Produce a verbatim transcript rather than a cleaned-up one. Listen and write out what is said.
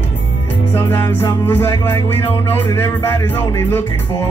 Sometimes some of us act like we don't know that everybody's only looking for.